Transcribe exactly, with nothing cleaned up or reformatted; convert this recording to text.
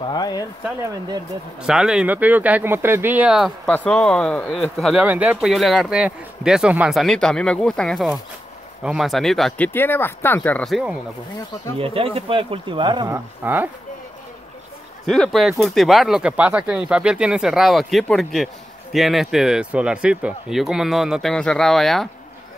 Ah, él sale a vender de eso también. Sale, y no te digo que hace como tres días pasó, este, salió a vender, pues yo le agarré de esos manzanitos. A mí me gustan esos, esos manzanitos. Aquí tiene bastante racimo, mira, pues. Y ese ahí se puede cultivar, Ramón. ¿Ah? Sí se puede cultivar, lo que pasa es que mi papi él tiene encerrado aquí porque tiene este solarcito. Y yo como no, no tengo encerrado allá.